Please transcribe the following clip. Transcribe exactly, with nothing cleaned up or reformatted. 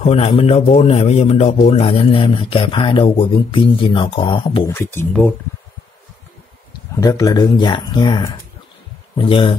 Hồi nãy mình đo vôn này, bây giờ mình đo vôn lại cho anh em này, kẹp hai đầu của viên pin thì nó có bốn phẩy chín vôn. Rất là đơn giản nha. Bây giờ.